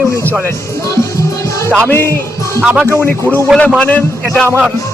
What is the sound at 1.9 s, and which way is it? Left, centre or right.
Music, left.